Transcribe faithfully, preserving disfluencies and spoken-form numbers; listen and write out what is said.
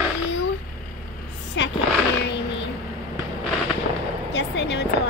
You second marry me? Yes, I know it's a lot.